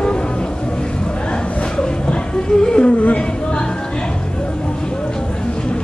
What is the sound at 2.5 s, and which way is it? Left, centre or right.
Music, centre.